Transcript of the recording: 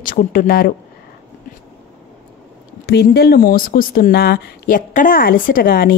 తెచ్చుకుంటున్నారు. బిందెలను మోసుకొస్తున్నా ఎక్కడా అలసట గాని.